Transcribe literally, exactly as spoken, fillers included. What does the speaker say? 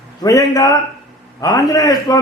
స్వయంగా ఆంజనేయ స్వామి.